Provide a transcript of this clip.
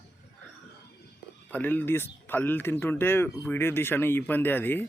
పల్లీలు తింటుంటే వీడియో తీశాను. ఈ పంది అది.